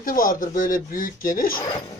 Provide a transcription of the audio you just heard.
Vardır böyle büyük geniş.